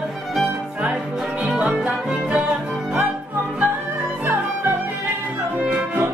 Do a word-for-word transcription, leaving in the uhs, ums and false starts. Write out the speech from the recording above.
Sal conmigo a platicar, a conversar un ratito.